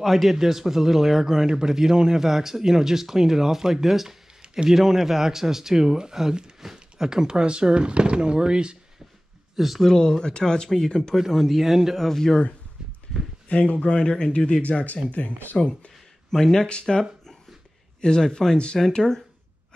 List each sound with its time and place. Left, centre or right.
0.0 s a man's voice: centre; by 8.7 s right
9.6 s speech: centre
9.8 s speech: centre
11.1 s speech: centre
12.1 s speech: centre
13.5 s speech: left
13.9 s speech: left
14.6 s speech: left
15.5 s speech: centre
16.3 s speech: centre
16.5 s speech: left
18.0 s speech: centre